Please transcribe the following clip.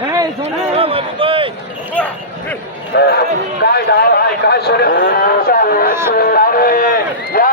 काय डाव आहे, काय सूर्य. या.